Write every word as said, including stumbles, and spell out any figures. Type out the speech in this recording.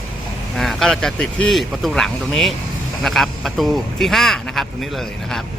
อ่าก็เราจะติดที่ประตูหลังตรงนี้นะครับ ประตูที่ ห้า นะครับ ตรงนี้เลยนะครับ